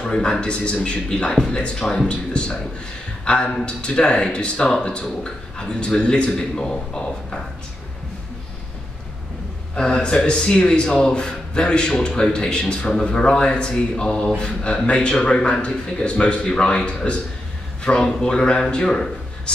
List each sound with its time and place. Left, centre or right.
0.1 s a man's voice: left
1.3 s a man's voice: centre
9.8 s a man's voice: left
17.8 s a man's voice: centre